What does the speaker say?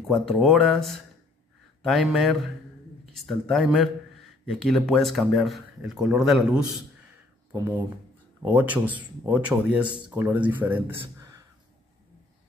Horas, timer, aquí está el timer, y aquí le puedes cambiar el color de la luz como 8 o 10 colores diferentes.